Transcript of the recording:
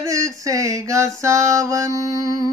बरसेगा सावन।